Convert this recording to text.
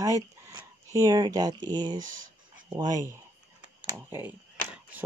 Height here, that is y. Okay. So,